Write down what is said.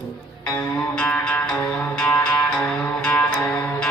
(no speech)